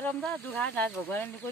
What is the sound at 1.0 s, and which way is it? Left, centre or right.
Speech, left.